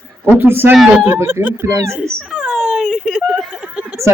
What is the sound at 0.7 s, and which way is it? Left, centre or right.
Speech, centre.